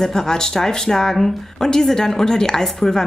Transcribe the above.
Separat steif schlagen und diese dann unter die Eispulver.